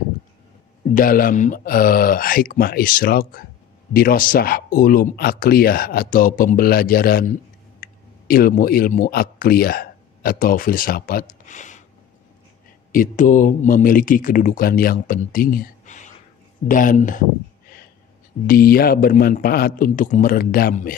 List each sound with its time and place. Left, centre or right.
0.9 s speech: left
12.9 s speech: left
18.5 s speech: left